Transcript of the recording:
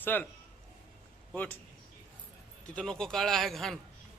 चल उठ, तिथं नको, काळा आहे घाण.